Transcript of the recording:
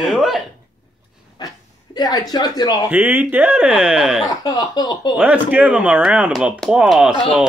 Do it? Yeah, I chucked it all. He did it! Let's give him a round of applause, folks.